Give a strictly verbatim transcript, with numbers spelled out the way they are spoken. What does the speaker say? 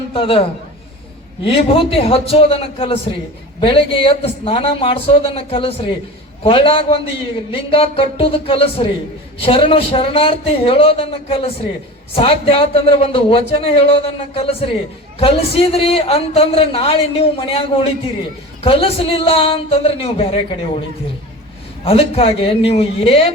ಅಂತದ. ವಿಭೂತಿ ಹಚ್ಚೋದನ್ನ ಕಲಸ್ರಿ, ಬೆಳಿಗ್ಗೆ ಎದ್ದು ಸ್ನಾನ ಮಾಡಿಸೋದನ್ನ ಕಲಸ್ರಿ, ಕೊಳ್ಳಾಗ ಒಂದು ಈ ಲಿಂಗ ಕಟ್ಟುದು ಕಲಸ್ರಿ, ಶರಣು ಶರಣಾರ್ಥಿ ಹೇಳೋದನ್ನ ಕಲಸ್ರಿ, ಸಾಧ್ಯ ಆತಂದ್ರೆ ಒಂದು ವಚನ ಹೇಳೋದನ್ನ ಕಲಸ್ರಿ. ಕಲಿಸಿದ್ರಿ ಅಂತಂದ್ರೆ ನಾಳೆ ನೀವು ಮನ್ಯಾಗ ಉಳಿತೀರಿ, ಕಲಿಸ್ಲಿಲ್ಲ ಅಂತಂದ್ರೆ ನೀವು ಬೇರೆ ಕಡೆ ಉಳಿತೀರಿ. ಅದಕ್ಕಾಗಿ ನೀವು ಏನ್.